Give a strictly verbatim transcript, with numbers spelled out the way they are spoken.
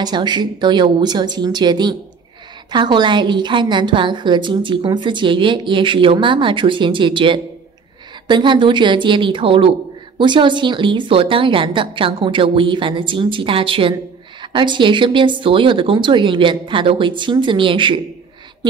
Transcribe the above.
小事都由吴秀琴决定。他后来离开男团和经纪公司解约，也是由妈妈出钱解决。本刊读者接力透露，吴秀琴理所当然地掌控着吴亦凡的经济大权，而且身边所有的工作人员，他都会亲自面试。女。